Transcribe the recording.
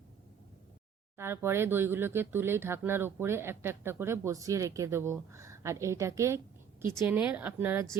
তারপরে দইগুলোকে তুলেই ঢাকনার ওপরে একটা একটা করে বসিয়ে রেখে দেবো। আর এইটাকে কিচেনের আপনারা যে